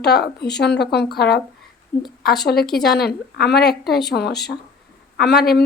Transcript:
ভীষণ রকম খারাপ। আসলে কি জানেন, আমার একটাই সমস্যা, আমার এমনি।